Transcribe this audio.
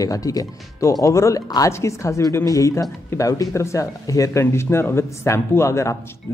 ठीक है। तो ओवरऑल आज की इस खास वीडियो में यही था कि बायोटिक की तरफ से hair conditioner with shampoo अगर आप